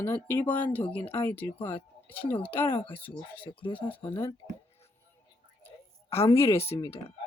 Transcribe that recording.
일반적인 아이들과 실력을 따라갈 수가 없었어요. 그래서 저는 암기를 했습니다.